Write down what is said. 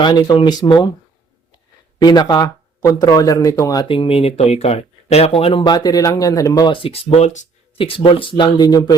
Nitong mismong pinaka-controller nitong ating mini toy car. Kaya kung anong battery lang yan, halimbawa 6 volts, 6 volts lang din yung pwede.